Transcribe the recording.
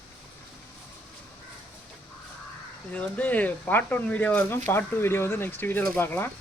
இது வந்து பார்ட் 1 வீடியோவாக இருக்கும். பார்ட் 2 வீடியோ வந்து நெக்ஸ்ட் வீடியோவில் பார்க்கலாம்.